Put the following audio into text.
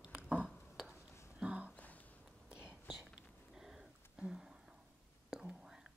8, 9, 10, 1, 2.